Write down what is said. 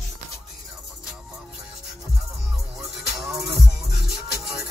Codeine, I forgot my plans. I don't know what they call it for. Sipping drink.